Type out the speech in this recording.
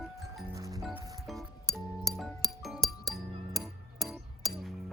(no speech)